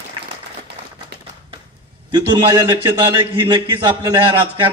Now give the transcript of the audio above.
तिथून माझ्या लक्षात आलं की ही नक्कीच आपल्याला ह्या राजकारण.